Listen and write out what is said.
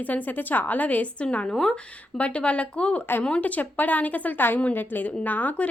Designs అయితే చాలా వేస్తున్నాను. బట్ వాళ్ళకు అమౌంట్ చెప్పడానికి అసలు టైం ఉండట్లేదు. నాకు.